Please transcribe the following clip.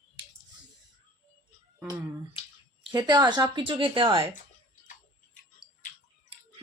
খেতে হয়, সব কিছু খেতে হয়।